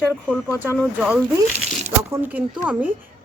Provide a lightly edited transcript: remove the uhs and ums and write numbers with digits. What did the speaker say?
খোল পচানো জল দিই, তখন কিন্তু আমি